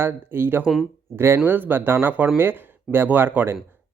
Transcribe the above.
এইরকম গ্র্যানুয়েলস বা দানা ফর্মে ব্যবহার করেন।